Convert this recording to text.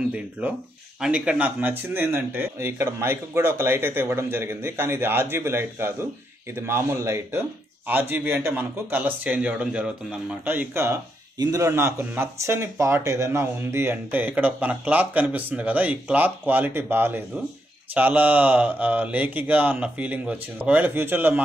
దీంట్లో. అండ్ ఇక్కడ నాకు నచ్చింది ఏంటంటే ఇక్కడ మైక్ కూడా ఒక లైట్ అయితే ఇవ్వడం జరిగింది. కానీ ఇది ఆర్జీబీ లైట్ కాదు, ఇది మామూలు లైట్. ఆర్జీబీ అంటే మనకు కలర్స్ చేంజ్ అవ్వడం జరుగుతుంది అనమాట. ఇక ఇందులో నాకు నచ్చని పార్ట్ ఏదైనా ఉంది అంటే ఇక్కడ మన క్లాత్ కనిపిస్తుంది కదా, ఈ క్లాత్ క్వాలిటీ బాగాలేదు, చాలా లేకీగా అన్న ఫీలింగ్ వచ్చింది. ఒకవేళ ఫ్యూచర్లో